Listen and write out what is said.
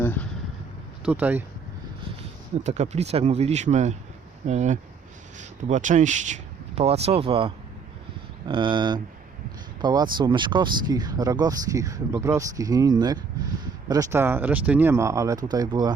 Tutaj ta kaplica, jak mówiliśmy, to była część pałacowa pałacu Myszkowskich, Rogowskich, Bobrowskich i innych. Reszty nie ma, ale tutaj była.